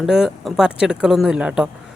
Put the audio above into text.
പറിച്ചെടുക്കലൊന്നുമില്ല കേട്ടോ.